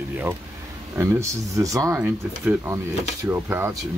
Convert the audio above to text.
And this is designed to fit on the H2O pouch. And